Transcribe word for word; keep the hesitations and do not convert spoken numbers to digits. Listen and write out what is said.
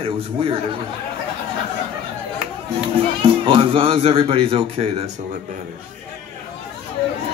It was weird. It was... Well, as long as everybody's okay, that's all that matters.